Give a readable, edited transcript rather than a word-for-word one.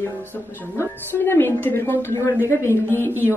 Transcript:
Io lo sto facendo. Solitamente per quanto riguarda i capelli io